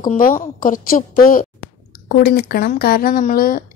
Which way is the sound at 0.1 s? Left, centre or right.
Left.